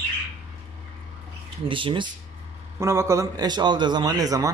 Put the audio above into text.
Dişimiz. Buna bakalım eş alacağız ama ne zaman?